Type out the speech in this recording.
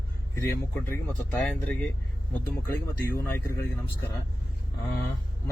ಹಿರಿಯ ಮುಖಂಡರಿಗೆ ಮತ್ತು ತಾಯಂದ್ರಿಗೆ, ಮುದ್ದು ಮಕ್ಕಳಿಗೆ ಮತ್ತು ಯುವ ನಾಯಕರುಗಳಿಗೆ ನಮಸ್ಕಾರ.